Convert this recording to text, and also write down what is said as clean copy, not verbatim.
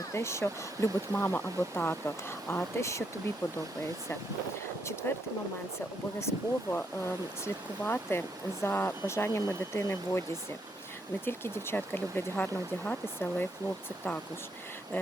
Те, що любить мама або тато, а те, що тобі подобається. Четвертий момент – це обов'язково слідкувати за бажаннями дитини в одязі. Не тільки дівчатка люблять гарно одягатися, але й хлопці також.